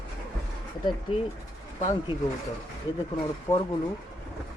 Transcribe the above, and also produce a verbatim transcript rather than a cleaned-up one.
এটা একটি পাঙ্খি কবুতর। এই দেখুন ওর পরগুলো।